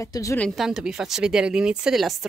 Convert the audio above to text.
Aspetto Giulio, intanto vi faccio vedere l'inizio della struttura.